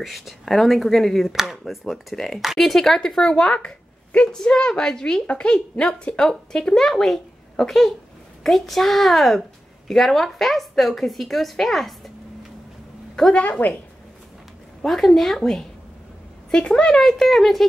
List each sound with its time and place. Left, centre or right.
0.0 s a woman's voice: centre
1.3 s a woman's voice: centre
13.1 s a woman's voice: centre
13.4 s speech: left
14.8 s a woman's voice: centre